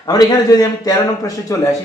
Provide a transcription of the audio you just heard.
আমরা এখানে যদি আমি 13 নং প্রশ্নে চলে আসি।